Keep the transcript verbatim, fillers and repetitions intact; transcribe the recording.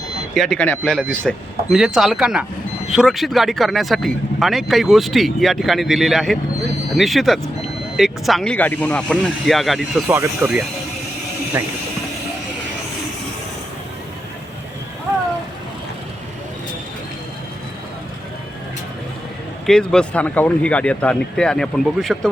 या ठिकाणी आपल्याला दिसतंय. म्हणजे चालकांना सुरक्षित गाडी करण्यासाठी अनेक काही गोष्टी या ठिकाणी दिलेल्या आहेत. निश्चितच एक चांगली गाडी म्हणून आपण या गाडीचं स्वागत करूया. Thank you. Kaij बस स्थानकावरून ही गाडी आता निघते आणि आपण बघू शकतो.